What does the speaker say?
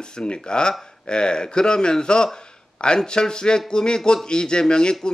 않습니까? 예, 그러면서 안철수의 꿈이 곧 이재명의 꿈.